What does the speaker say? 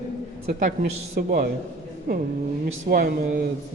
Це так між собою. Ну, між своїми.